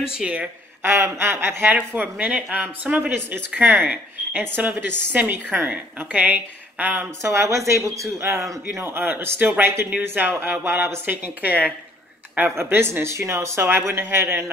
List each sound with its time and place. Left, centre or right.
0.8 s speech: right
2.0 s speech: right
7.1 s speech: right